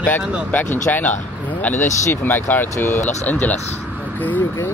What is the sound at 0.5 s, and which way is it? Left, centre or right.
Speech, left.